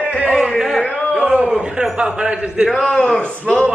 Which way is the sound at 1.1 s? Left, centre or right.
Right.